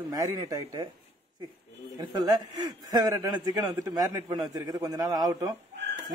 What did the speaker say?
Marinate ஆகிட்டு சொல்ல ஃபேவரட்டான சிக்கன் வந்துட்டு மேரினேட் பண்ண வச்சிருக்குது. கொஞ்ச நேரம் ஆகட்டும்.